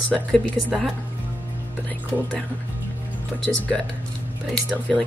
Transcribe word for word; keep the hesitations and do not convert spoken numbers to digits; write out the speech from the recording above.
So that could be because of that. But I cooled down, which is good. But I still feel like